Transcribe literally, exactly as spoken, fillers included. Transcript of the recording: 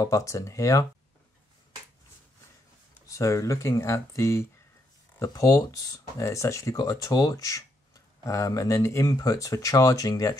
Button here. So looking at the, the ports, uh, it's actually got a torch, um, and then the inputs for charging the actual